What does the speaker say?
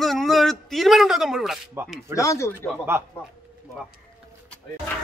ഇന്ന് ഒരു തീരുമാനം ഉണ്ടാക്കാൻ ഇവിടെ. ഞാൻ ചോദിക്കാം.